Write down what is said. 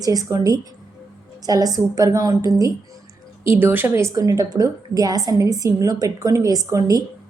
చేసుకోండి, చాలా సూపర్గా ఉంటుంది. ఈ దోశ వేసుకునేటప్పుడు గ్యాస్ అనేది సిమ్లో పెట్టుకొని వేసుకోండి.